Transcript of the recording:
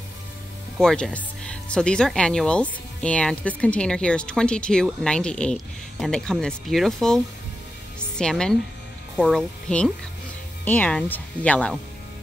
Gorgeous. So these are annuals, and this container here is $22.98, and they come in this beautiful salmon coral pink and yellow.